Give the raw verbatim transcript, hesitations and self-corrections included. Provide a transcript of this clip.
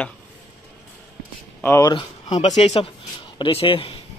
और हाँ बस यही सब। और जैसे।